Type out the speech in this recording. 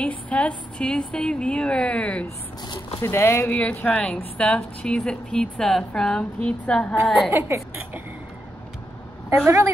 Taste Test Tuesday viewers. Today we are trying stuffed Cheez-It pizza from Pizza Hut. It literally